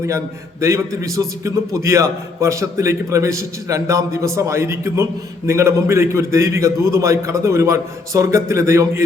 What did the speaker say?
ഞാൻ ദൈവത്തിൽ വിശ്വസിക്കുന്നു. പുതിയ വർഷത്തിലേക്ക് പ്രവേശിച്ച് രണ്ടാം ദിവസമായിരിക്കുന്നു. നിങ്ങളുടെ മുമ്പിലേക്ക് ഒരു ദൈവിക ദൂതുമായി കടന്നു വരുവാൻ സ്വർഗത്തിലെ ദൈവം.